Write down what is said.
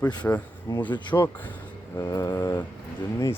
Пише мужичок Денис.